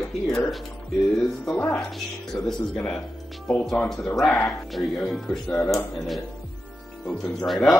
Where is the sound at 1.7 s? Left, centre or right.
Centre.